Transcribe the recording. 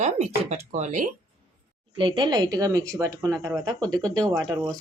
Mixie పట్టుకోవాలి. ఇట్లయితే లైట్గా మిక్సీ పట్టుకున్న తర్వాత కొద్ది కొద్దిగా వాటర్.